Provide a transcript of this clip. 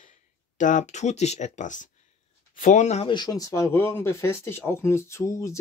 Da tut sich etwas. Vorne habe ich schon zwei Röhren befestigt, auch nur zu.